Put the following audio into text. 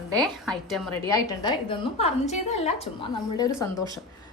Item ready ആയിട്ടുണ്ട്. ഇതൊന്നും പറഞ്ഞു ചെയ്തതല്ല, ചുമ്മാ നമ്മളുടെ ഒരു സന്തോഷം.